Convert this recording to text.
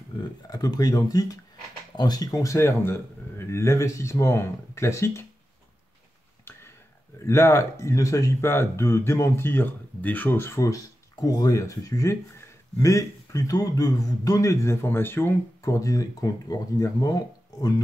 à peu près identique en ce qui concerne l'investissement classique. Là, il ne s'agit pas de démentir des choses fausses qui courraient à ce sujet, mais plutôt de vous donner des informations qu'ordinairement on